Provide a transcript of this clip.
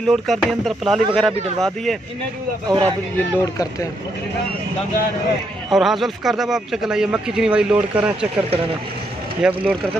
Load कर दिए, अंदर पलाली वगैरह भी डलवा दी है और अब ये लोड करते हैं। और हाँ जुल्फ़िकार साहब आप चेक ये मक्की चीनी वाली लोड कर रहे हैं, चेक करते रहना, ये अब लोड करते हैं।